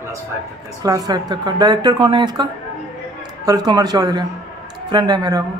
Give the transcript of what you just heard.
Class 5 तक का। Class 5 तक का। डायरेक्टर कौन है इसका? भरत कुमार चौधरी, फ्रेंड है मेरा वो।